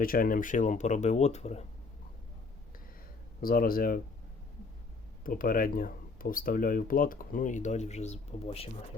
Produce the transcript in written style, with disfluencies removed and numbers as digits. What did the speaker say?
Звичайним шилом поробив отвори. Зараз я попередньо повставляю платку, ну і далі вже побачимо.